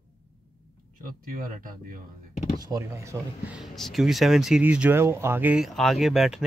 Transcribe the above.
चौथी बार हटा दिया वहाँ से। सॉरी भाई सॉरी, क्योंकि 7 सीरीज़ जो है वो आगे आगे बैठने।